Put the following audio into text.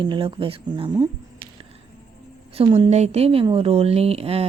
గిన్నెలోకి వేసుకున్నాము. సో ముందైతే మేము రోల్ని